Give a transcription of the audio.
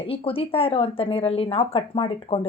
ಈ ಕುದೀತಾ ಇರುವಂಥ ನೀರಲ್ಲಿ ನಾವು ಕಟ್ ಮಾಡಿಟ್ಕೊಂಡಿರೋ.